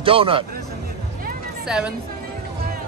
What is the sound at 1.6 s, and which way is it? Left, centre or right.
Speech, centre.